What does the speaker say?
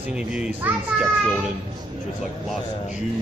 Seen any of you since Jack Jordan, which was like last June.